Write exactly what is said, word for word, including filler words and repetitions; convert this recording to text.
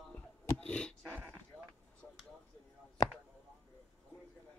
I had a chance to jump, so I jumped, and you know, I just tried to hold on to it.